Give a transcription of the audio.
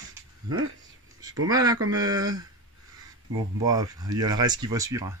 Hein? C'est pas mal, hein, comme... Bon, bah, il y a le reste qui va suivre. Hein.